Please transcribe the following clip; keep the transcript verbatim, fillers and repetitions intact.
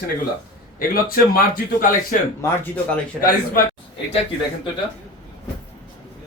এগুলা এগুলো হচ্ছে মার্জিত কালেকশন। মার্জিত কালেকশন। কারিজমা। এটা কি দেখেন তো এটা?